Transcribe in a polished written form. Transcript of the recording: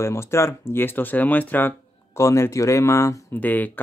Demostrar, y esto se demuestra con el teorema de.